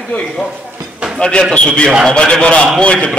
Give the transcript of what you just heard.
Não adianta subir, Romão, vai demorar muito.